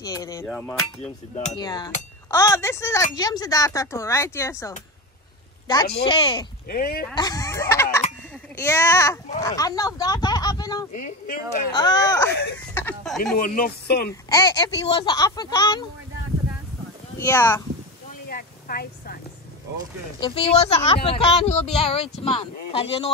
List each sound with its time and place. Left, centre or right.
0.0 s speech: centre
1.5 s speech: centre
6.7 s speech: left
7.2 s a sound: centre
8.5 s speech: centre
10.9 s speech: left
11.7 s speech: centre
13.4 s speech: left
14.3 s speech: centre
17.2 s speech: centre
18.3 s a sound: left
20.2 s speech: left